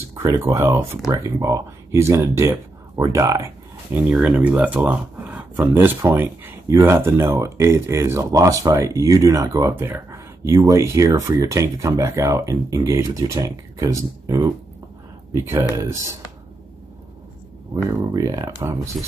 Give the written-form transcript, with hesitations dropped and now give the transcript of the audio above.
Critical health, wrecking ball. He's going to dip or die, and you're going to be left alone. From this point, you have to know it is a lost fight. You do not go up there. You wait here for your tank to come back out and engage with your tank. Because where were we at? 506.